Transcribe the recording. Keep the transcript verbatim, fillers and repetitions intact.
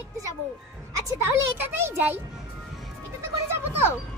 দেখতে যাবো। আচ্ছা, তাহলে এটাতেই যাই, এটাতে করে যাবো তো।